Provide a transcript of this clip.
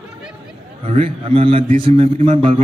Are, ami khan la DC ma'am iman bhal.